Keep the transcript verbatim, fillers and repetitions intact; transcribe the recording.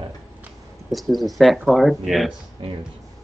This is a set card? Yes. Yes.